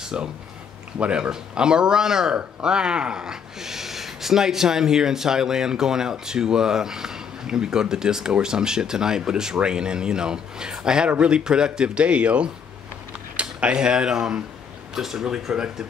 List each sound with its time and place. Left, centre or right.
0.1 s a man's voice: right
11.1 s speech: right
11.3 s a man's voice: right
13.4 s cutlery: right
13.7 s a man's voice: right